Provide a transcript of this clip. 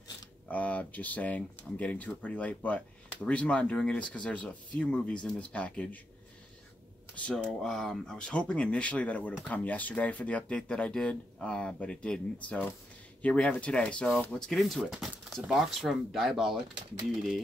Just saying, I'm getting to it pretty late, but the reason why I'm doing it is because there's a few movies in this package. So I was hoping initially that it would have come yesterday for the update that I did, but it didn't. So here we have it today. So let's get into it. It's a box from Diabolik DVD.